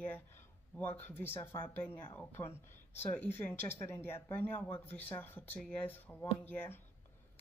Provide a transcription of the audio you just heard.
Work visa for Albania open. So if you're interested in the Albania work visa for 2 years, for 1 year,